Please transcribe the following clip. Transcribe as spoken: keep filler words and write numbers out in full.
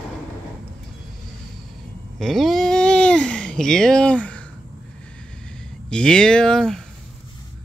Eh, yeah. Yeah.